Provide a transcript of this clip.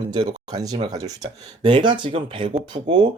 문제도 관심을 가질 수 있다. 내가 지금 배고프고.